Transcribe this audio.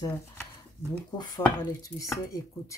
Beaucoup fort l'électricité, écoute.